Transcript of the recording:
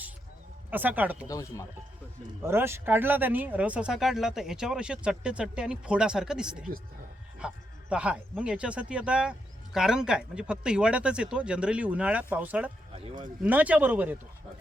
असा काढतो. दंश मारतो. रस काढला त्यांनी, रस असा काढला तर याच्यावर असे चट्टे चट्टे आणि फोडासारखं दिसते. हा, तर हा आहे. मग याच्यासाठी आता कारण काय, म्हणजे फक्त हिवाळ्यातच येतो, जनरली उन्हाळ्यात पावसाळ्यात नच्या बरोबर येतो.